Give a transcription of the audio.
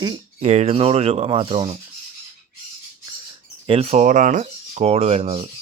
700 രൂപ മാത്രമാണ്. L4 ആണ് കോഡ് വരുന്നത്.